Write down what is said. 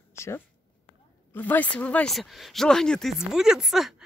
Сейчас. Улыбайся, улыбайся. Желание-то сбудется.